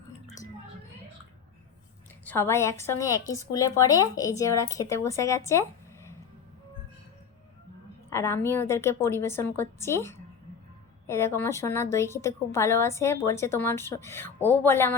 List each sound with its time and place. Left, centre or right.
2.2 s a woman's voice: centre
8.1 s a woman's voice: centre